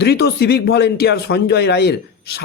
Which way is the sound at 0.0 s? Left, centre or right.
Left.